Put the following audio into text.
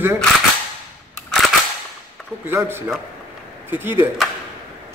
Çok güzel bir silah. Tetiği de.